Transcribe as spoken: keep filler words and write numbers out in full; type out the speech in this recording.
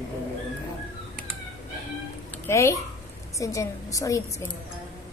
Okay? So, dyan, usually it's ganyan.